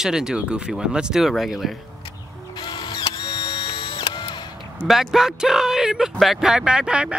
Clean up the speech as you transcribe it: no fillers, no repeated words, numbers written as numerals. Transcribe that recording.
Shouldn't do a goofy one. Let's do a regular. Backpack time! Backpack, backpack, backpack.